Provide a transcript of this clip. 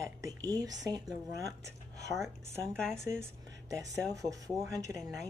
The Yves Saint Laurent heart sunglasses that sell for $490.